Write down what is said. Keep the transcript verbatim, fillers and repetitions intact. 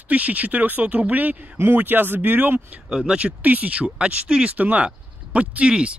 С тысячи четырёхсот рублей мы у тебя заберем, значит, тысячу, а четыреста на, подтерись.